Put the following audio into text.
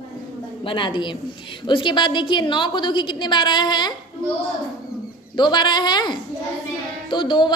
बना दिए। उसके बाद देखिए 9 को देखिए कितने बार आया है? दो बार आया है, तो 2।